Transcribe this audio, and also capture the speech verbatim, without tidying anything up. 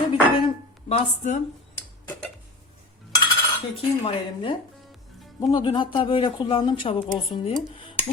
Bir de benim bastığım kekiğim var elimde. Bunu da dün hatta böyle kullandım çabuk olsun diye.